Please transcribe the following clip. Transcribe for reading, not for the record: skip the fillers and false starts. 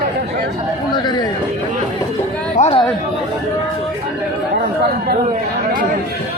কোনটা গাড়ি?